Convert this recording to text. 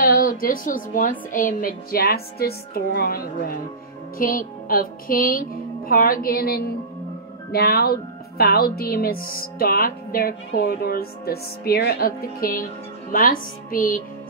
So this was once a majestic throne room of King Parganin. Now foul demons stalk their corridors. The spirit of the king must be